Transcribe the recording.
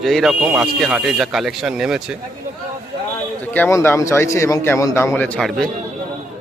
এইরকম আজকে হাটে যা কালেকশন নেমেছে, যে কেমন দাম চাইছে এবং কেমন দাম হলে ছাড়বে।